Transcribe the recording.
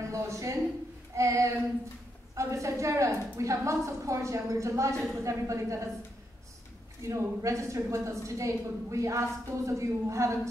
Lá sin. Agus ar deireadh, we have lots of cairde and we're delighted with everybody that has registered with us to date, but we ask those of you who haven't.